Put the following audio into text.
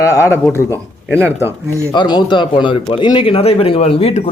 ஆடை போட்டிருக்கோம். என்ன அர்த்தம்? அவர் மௌத்தா போனவர் போல. இன்னைக்கு நிறைய பேர் இங்கே பாருங்க, வீட்டுக்கு.